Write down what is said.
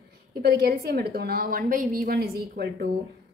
இப்போ அதுக்கு எல்சிஎம் எடுத்தோம்னா 1 by V1 is equal to.